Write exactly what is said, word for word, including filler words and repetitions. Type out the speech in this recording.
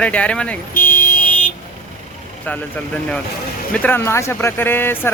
अरे म्हणे का? चालेल चालेल, धन्यवाद. मित्रांनो, अशा प्रकारे सर.